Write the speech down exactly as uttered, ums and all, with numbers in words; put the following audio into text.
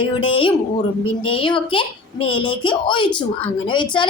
യുടെയും ഉറുമ്പിന്റെയും ഒക്കെ മേലേക്ക് ഒഴിച്ചു. അങ്ങനെ ഒഴിച്ചാൽ.